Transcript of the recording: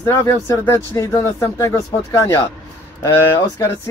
Pozdrawiam serdecznie i do następnego spotkania. Oskar.